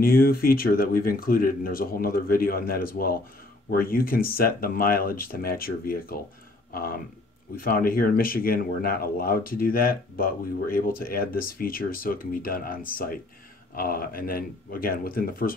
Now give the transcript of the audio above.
New feature that we've included, and there's a whole nother video on that as well, where you can set the mileage to match your vehicle. We found it here in Michigan, we're not allowed to do that, but we were able to add this feature so it can be done on site. And then again, within the first